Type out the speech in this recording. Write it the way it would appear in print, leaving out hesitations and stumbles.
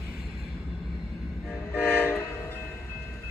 (no speech)